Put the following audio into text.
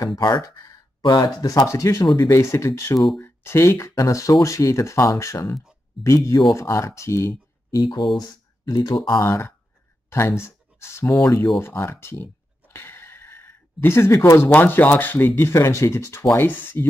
Part, but the substitution will be basically to take an associated function, big U of RT equals little r times small u of RT. This is because once you actually differentiate it twice, you